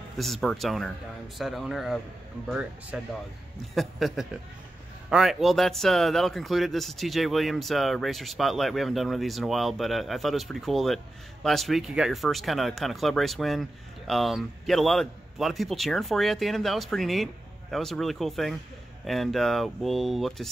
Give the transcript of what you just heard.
This is Bert's owner. Yeah, I'm said owner of Bert, said dog. All right, well, that'll conclude it. This is TJ Williams, Racer Spotlight. We haven't done one of these in a while, but I thought it was pretty cool that last week you got your first kind of club race win. You had a lot of people cheering for you at the end. That was pretty neat. That was a really cool thing, and we'll look to